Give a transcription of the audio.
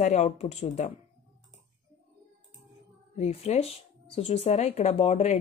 ఒకసారి అవుట్పుట్ చూద్దాం. Refresh. So చూసారా, ఇక్కడ బార్డర్.